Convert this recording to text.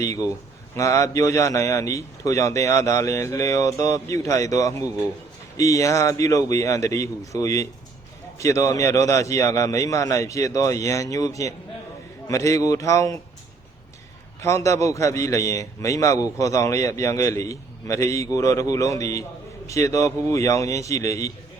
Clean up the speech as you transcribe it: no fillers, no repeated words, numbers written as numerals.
သည်ကို ငါအားပြောကြားနိုင်အံ့နည်း။ ထိုကြောင့် သင်အားသာလျှင် လျော်သောပြုထိုက်သောအမှုကို ဤရဟန်းအားပြုလုပ်ပေအံ့တည်းဟုဆို၍ ဖြစ်သောအမျက်ဒေါသရှိရာက မိန်းမ၌ဖြစ်သောရန်ငြိုးဖြင့် မထေရ်ကို ထောင်းသတ်ပုတ်ခတ်ပြီးလျှင် မိန်းမကိုခေါ်ဆောင်လျက်ပြန်ခဲ့လေ၏။ မထေရ်၏ကိုယ်တော်တစ်ခုလုံးသည် ဖြစ်သောဖူးဖူးရောင်ခြင်းရှိလေ၏။